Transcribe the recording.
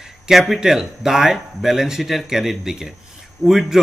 Capital দায় balance শিটের credit দিকে। উইথড্র।